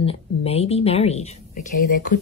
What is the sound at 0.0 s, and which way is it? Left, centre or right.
A woman's voice, left.